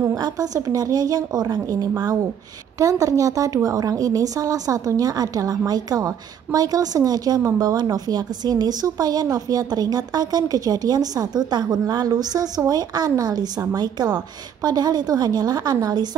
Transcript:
Apa sebenarnya yang orang ini mau. Dan ternyata dua orang ini salah satunya adalah Michael. Michael sengaja membawa Novia ke sini supaya Novia teringat akan kejadian 1 tahun lalu sesuai analisa Michael. Padahal itu hanyalah analisa.